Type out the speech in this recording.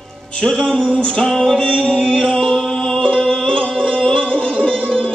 چه غم افتاده ای را.